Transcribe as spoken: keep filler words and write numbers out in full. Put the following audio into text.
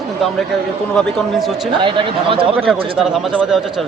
কিন্তু আমরা একে কোনোভাবেই কনভিন্স হচ্ছি না। আমরা অপেক্ষা করছি, তারা ধামাচাপা দেওয়ার চেষ্টা।